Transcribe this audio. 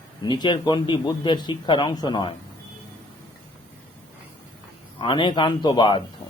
নিচের কোনটি বুদ্ধের শিক্ষার অংশ নয়? অনেকান্তবাদ।